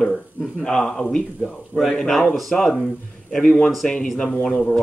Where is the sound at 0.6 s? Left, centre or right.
Centre.